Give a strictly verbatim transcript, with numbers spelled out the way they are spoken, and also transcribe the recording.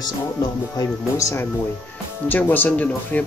S O ដកម្ភៃប្រាំមួយ សែសិបមួយ។ អញ្ចឹងបើសិនជាអ្នកគ្នា